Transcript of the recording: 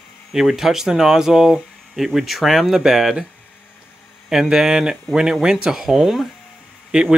It would touch the nozzle, it would tram the bed, and then when it went to home, it